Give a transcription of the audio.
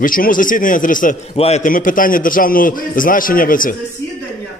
Ви чому засідання зриваєте? Ми питання державного значення ви це. Засідання.